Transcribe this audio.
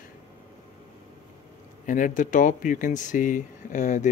And at the top you can see